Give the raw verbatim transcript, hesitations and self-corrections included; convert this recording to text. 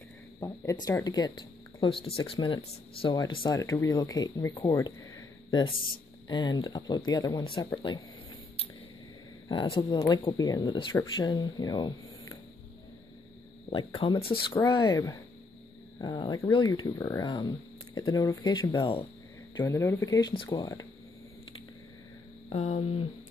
But it started to get close to six minutes, so I decided to relocate and record this and upload the other one separately. Uh, so the link will be in the description, you know, like, comment, subscribe, uh, like a real YouTuber, um, hit the notification bell, join the notification squad. Um,